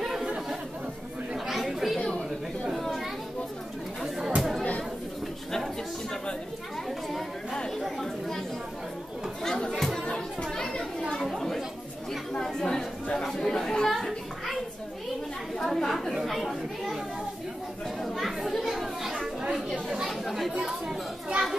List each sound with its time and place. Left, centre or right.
1.5 s chatter: centre
2.8 s children playing: centre
4.4 s chatter: centre
7.8 s chatter: centre
9.4 s chatter: centre
9.9 s chatter: centre
10.5 s children playing: centre
11.3 s chatter: centre
13.9 s children playing: centre
15.6 s chatter: centre
18.0 s chatter: centre
18.6 s children playing: centre
20.1 s chatter: centre